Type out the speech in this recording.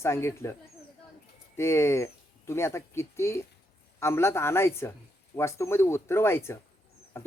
सांगितलं ते तुम्ही आता किती अंमलात आणायचं, वास्तवमध्ये उतरवायचं.